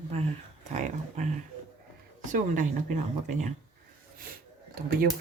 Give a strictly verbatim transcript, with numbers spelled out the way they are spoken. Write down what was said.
มาถอยออกมา ซูมได้เนาะพี่น้องว่าเป็นหยัง ต้องไปอยู่